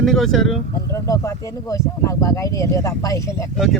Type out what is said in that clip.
ఎన్ని కోసారు? రెండో కోత ఎన్ని కోసాము నాకు బాగా ఐడియా లేదు, అబ్బాయికి లెక్క. ఓకే.